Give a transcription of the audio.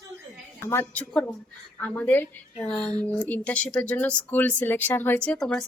আমার চুপ করবো না। আমাদের ইন্টার্নশিপের জন্য স্কুল সিলেকশন হয়েছে, তোমরা।